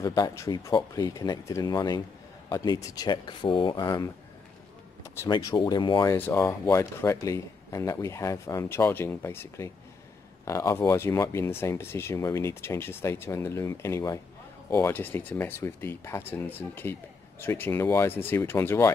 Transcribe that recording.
The battery properly connected and running, I'd need to check for to make sure all them wires are wired correctly and that we have charging basically. Otherwise you might be in the same position where we need to change the stator and the loom anyway, or I just need to mess with the patterns and keep switching the wires and see which ones are right.